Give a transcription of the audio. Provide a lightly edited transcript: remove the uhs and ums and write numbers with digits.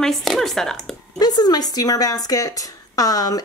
My steamer setup. This is my steamer basket.